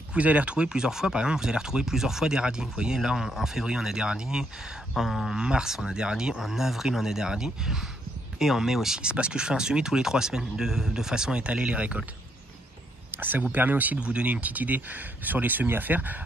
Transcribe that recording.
Vous allez retrouver plusieurs fois, par exemple, vous allez retrouver plusieurs fois des radis. Vous voyez, là, en février, on a des radis, en mars, on a des radis, en avril, on a des radis, et en mai aussi. C'est parce que je fais un semis tous les 3 semaines de façon à étaler les récoltes. Ça vous permet aussi de vous donner une petite idée sur les semis à faire.